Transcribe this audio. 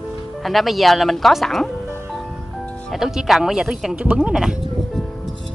Thành ra bây giờ là mình có sẵn. Thì tôi chỉ cần bây giờ tôi chỉ cần chút bứng cái này nè.